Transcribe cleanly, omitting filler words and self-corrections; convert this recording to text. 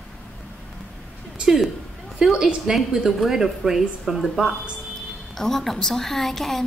2. Fill each blank with a word or phrase from the box. Ở hoạt động số 2, các em.